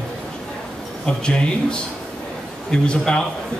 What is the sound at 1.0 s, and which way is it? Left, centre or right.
A man's voice, centre.